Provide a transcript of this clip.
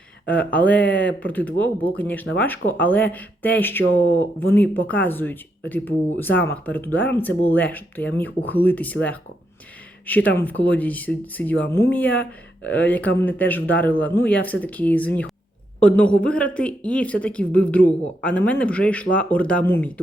Але проти двох було, звісно, важко, але те, що вони показують, типу, замах перед ударом, це було легше, тобто я міг ухилитись легко. Ще там в колоді сиділа мумія, яка мене теж вдарила. Ну, я все-таки зміг одного виграти і все-таки вбив другого. А на мене вже йшла орда мумій.